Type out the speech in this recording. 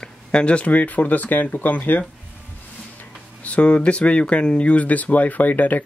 And just wait for the scan to come here. So this way you can use this Wi-Fi direct.